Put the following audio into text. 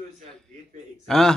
Ha.